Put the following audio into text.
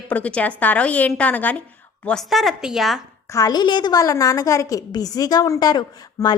ఎప్పుడు చేస్తారో ఏంటో అనగాని, వస్తారత్తయ్య, ఖాళీ లేదు వాళ్ళ నాన్నగారికి, బిజీగా ఉంటారు.